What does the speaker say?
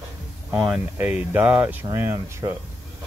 on a Dodge Ram truck.